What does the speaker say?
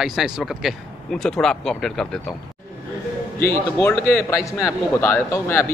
Price हैं इस वक्त के, उनसे थोड़ा आपको अपडेट कर देता हूँ जी। तो गोल्ड के प्राइस मैं आपको बता देता हूँ। मैं अभी।